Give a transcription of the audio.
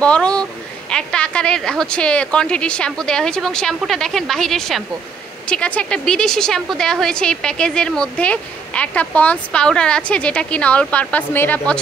বড় একটা আকারের হচ্ছে কোয়ান্টিটির শ্যাম্পু দেওয়া হয়েছে এবং শ্যাম্পুটা দেখেন বাহিরের শ্যাম্পু, ঠিক আছে, একটা বিদেশি শ্যাম্পু দেওয়া হয়েছে এই প্যাকেজের মধ্যে। একটা পন্ডস পাউডার আছে যেটা কিনা অল পারপাস মেয়েরা।